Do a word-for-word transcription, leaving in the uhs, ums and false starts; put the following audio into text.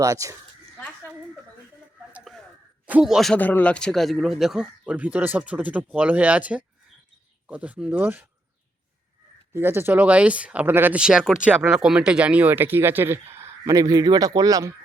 গাছ খুব অসাধারণ লাগছে গাছগুলো, দেখো ওর ভিতরে সব ছোট ছোট ফল হয়ে আছে, কত সুন্দর। ঠিক আছে, চলো গাইস, আপনাদের কাছে শেয়ার করছি, আপনারা কমেন্টে জানিও এটা কী গাছের, মানে ভিডিওটা করলাম।